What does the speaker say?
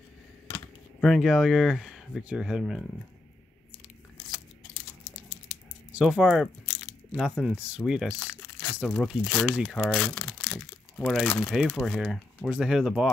Brendan Gallagher, Victor Hedman. So far, nothing sweet. Just a rookie jersey card. Like, what did I even pay for here? Where's the hit of the box?